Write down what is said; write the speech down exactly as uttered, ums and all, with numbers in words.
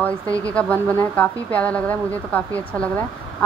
और इस तरीके का बन बना है, काफ़ी प्यारा लग रहा है, मुझे तो काफ़ी अच्छा लग रहा है।